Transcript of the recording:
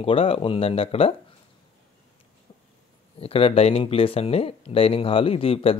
కూడా ఉందండి అక్కడ. ఇక్కడ డైనింగ్ ప్లేస్ అండి, డైనింగ్ హాల్. ఇది పెద్ద.